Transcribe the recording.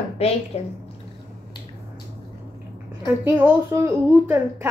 Bacon. I think also Luton.